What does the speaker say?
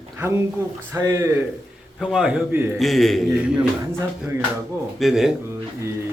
한국사회평화협의회 예. 일명 한사평이라고 네네. 이